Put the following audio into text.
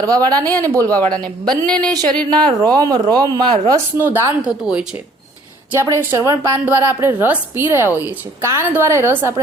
કરવાવાળાને અને બોલવાવાળાને બંનેને શરીરના રોમ રોમમાં રસનું દાન થતું હોય છે. જે આપણે શ્રવણ પાન દ્વારા આપણે રસ પી રહ્યા હોઈએ છીએ, કાન દ્વારા રસ આપણે.